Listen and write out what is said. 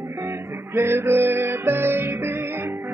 Together, baby.